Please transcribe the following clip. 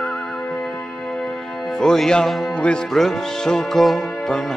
Voor jou is Brussel Kopenhagen.